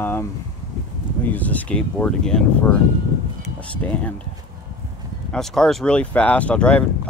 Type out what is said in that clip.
We use the skateboard again for a stand. Now this car is really fast. I'll drive it.